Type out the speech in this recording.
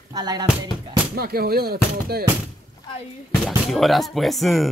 A la gran Perica. Más que jodiendo esta botella. Ay. ¿Y a qué horas, pues?